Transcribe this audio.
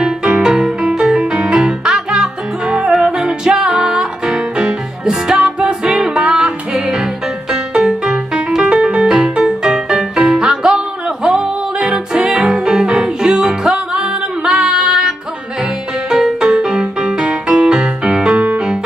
I got the girl in the jug, the stopper's in my hand. I'm gonna hold it until you come under my command.